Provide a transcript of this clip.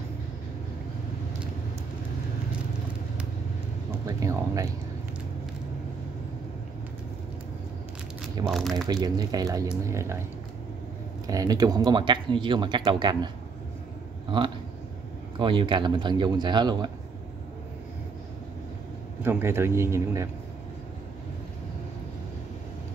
Một cái ngọn đây, cái bầu này phải dựng cái cây lại, dựng cái cây lại. Cái này nói chung không có mà cắt, chỉ có mà cắt đầu cành. Đó, có bao nhiêu cành là mình tận dụng mình xài hết luôn á. Không, cây tự nhiên nhìn cũng đẹp.